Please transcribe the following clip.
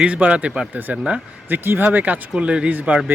Rich বাড়াতে পারতেছেন না, যে কিভাবে কাজ করলে রিচ বাড়বে।